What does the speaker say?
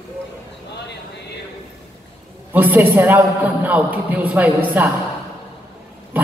Você será o canal que Deus vai usar.